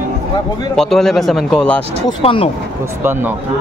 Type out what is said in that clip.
কত হলে বেচাবেন কো লাস্ট? 55। 55।